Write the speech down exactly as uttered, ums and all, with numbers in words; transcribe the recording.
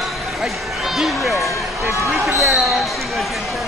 Like, be real. If we could wear our own singlets and turn.